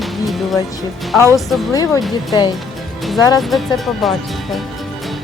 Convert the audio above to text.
Відвідувачів, а особливо дітей. Зараз ви це побачите.